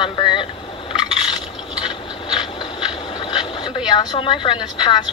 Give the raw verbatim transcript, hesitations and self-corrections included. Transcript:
Sunburnt. But yeah, I saw my friend this past